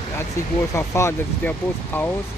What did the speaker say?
Hat sich wohl verfahren, das ist der Bus aus.